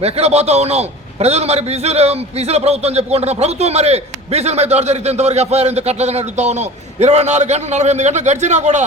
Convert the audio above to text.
ఎక్కడ పోతా ఉన్నాం? ప్రజలు మరి బీసీల ప్రభుత్వం చెప్పుకుంటున్న ప్రభుత్వం మరి బీసీల మీద దాడి జరిగితే ఇంతవరకు ఎఫ్ఐఆర్ ఎందుకు కట్టలేదని అడుగుతా ఉన్నాం. 24 గంటలు 48 గంటలు గడిచినా కూడా.